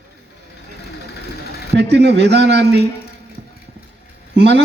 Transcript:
పెట్టిన విధానాన్ని మన.